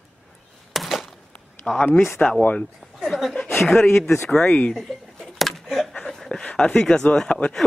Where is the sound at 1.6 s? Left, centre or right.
Centre.